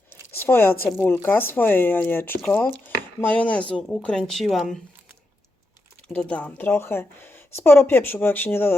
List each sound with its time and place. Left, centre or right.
0.3 s speech: left; by 4.8 s centre
6.1 s speech: left
6.6 s speech: left